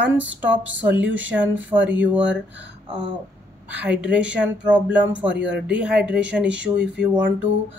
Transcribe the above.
One-stop solution for your hydration problem, for your dehydration issue. If you want to